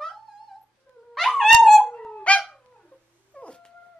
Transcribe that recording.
(no speech)